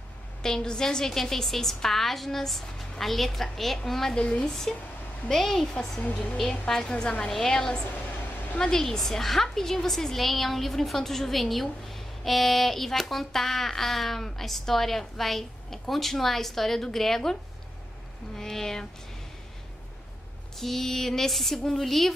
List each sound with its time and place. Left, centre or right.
0.4 s a woman's voice: centre
4.1 s a woman's voice: centre
6.7 s a woman's voice: centre
20.5 s a woman's voice: centre